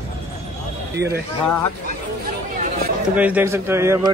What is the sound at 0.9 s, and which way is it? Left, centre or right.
Speech, right.